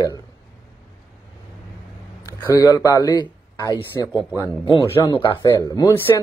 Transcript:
L. Kreyòl pale, Ayisyen konprann. Gon jan nou ka fè l. Moun Sen.